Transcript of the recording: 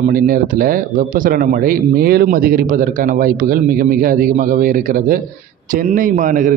மணி நேரத்தில் வெப்பசலன மழை மேலும் அதிகரிப்பதற்கான வாய்ப்புகள் மிக மிக அதிகமாகவே இருக்கிறது. சென்னை மாநகரில்.